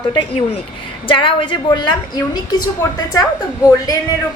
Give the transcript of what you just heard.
কতটা ইউনিক। যারা ওই যে বললাম ইউনিক কিছু পড়তে চাও, তো গোল্ডেনের।